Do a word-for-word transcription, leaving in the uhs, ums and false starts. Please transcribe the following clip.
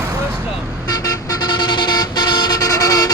Dojeżdżam.